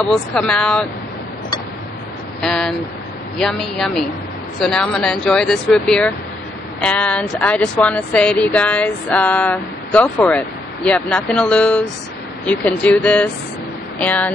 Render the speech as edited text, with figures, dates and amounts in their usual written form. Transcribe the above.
Bubbles come out, and yummy, yummy. So now I'm going to enjoy this root beer, and I just want to say to you guys, go for it. You have nothing to lose. You can do this. And